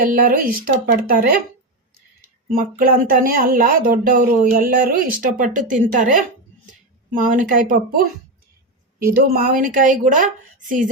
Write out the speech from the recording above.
ಎಲ್ಲರೂ ಇಷ್ಟಪಡ್ತಾರೆ. ಮಕ್ಕಳಂತಾನೇ ಅಲ್ಲ, ದೊಡ್ಡವರು ಎಲ್ಲರೂ ಇಷ್ಟಪಟ್ಟು ತಿಂತಾರೆ ಮಾವಿನಕಾಯಿ ಪಪ್ಪು. ಇದು ಮಾವಿನಕಾಯಿ ಕೂಡ.